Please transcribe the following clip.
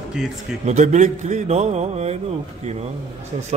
Kícky. No to byly no, jednohubky, no. Já jsem.